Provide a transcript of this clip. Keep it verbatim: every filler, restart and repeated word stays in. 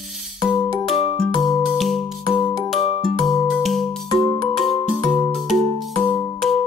(no speech)